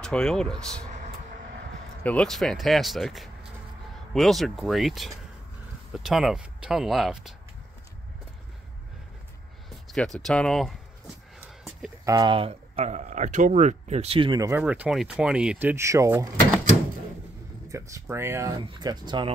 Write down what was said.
Toyotas. It looks fantastic. Wheels are great. A ton left. It's got the tunnel. November of 2020, it did show. Got the spray on, got the tunnel.